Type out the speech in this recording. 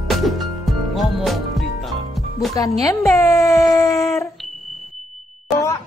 Ngomong berita. Bukan ngember.